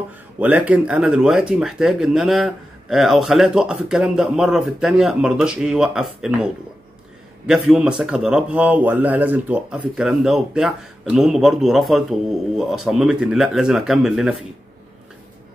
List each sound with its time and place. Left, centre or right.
0.4 s a man's voice: centre